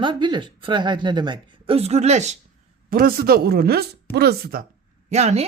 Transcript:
Bilir Freiheit ne demek. Özgürleş. Burası da Uranüs, burası da. Yani.